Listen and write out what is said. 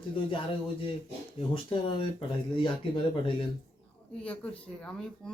ওই যে আরে ওই যে হোস্টেলারে পাঠাইলেন, এই আকলিমারে পাঠাইলেন। ইয়ে করছে, আমি ফোন।